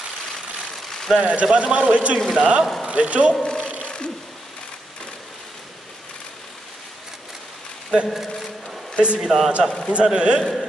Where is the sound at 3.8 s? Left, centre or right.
Left.